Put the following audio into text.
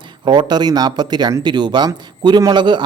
Rotary 42 രൂപ, കുരുമുളക്.